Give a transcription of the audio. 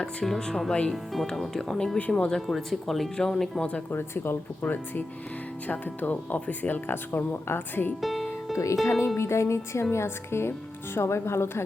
লাগছিল। সবাই মোটামুটি অনেক বেশি মজা করেছি, কলিগরাও অনেক মজা করেছি, গল্প করেছি, সাথে তো অফিসিয়াল কাজকর্ম আছেই। তো এখানেই বিদায় নিচ্ছি আমি আজকে। সবাই ভালো থাকবেন।